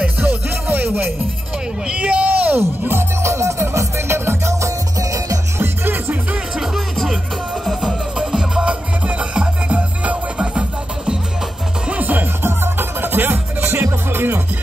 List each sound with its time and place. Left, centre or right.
0.0 s music: right
1.9 s speech: right
2.9 s music: right
3.7 s music: right
5.6 s music: right
6.6 s music: centre; by 10.6 s right
11.9 s music: right
12.4 s music: right